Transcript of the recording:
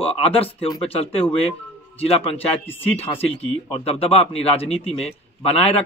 आदर्श थे उन पर चलते हुए जिला पंचायत की सीट हासिल की और दबदबा अपनी राजनीति में बनाए रखा।